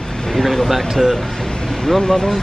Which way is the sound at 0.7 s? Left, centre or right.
Centre.